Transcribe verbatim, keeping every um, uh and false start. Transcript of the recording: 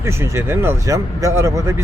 Düşüncelerini alacağım ve arabada bir